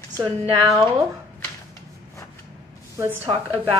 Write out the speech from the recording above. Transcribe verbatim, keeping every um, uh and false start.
So now let's talk about